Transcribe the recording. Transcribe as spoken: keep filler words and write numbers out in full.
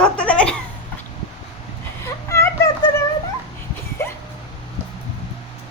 ধরতে দেবে না, আর ধরতে দেবে না।